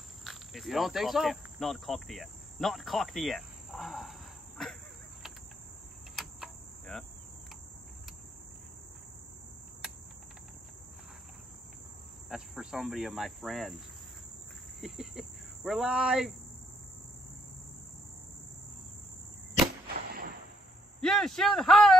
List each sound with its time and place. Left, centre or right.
0.2 s speech: centre
6.1 s cricket: centre
12.3 s cricket: centre
14.8 s speech: centre
19.9 s a sound: right
21.0 s speech: centre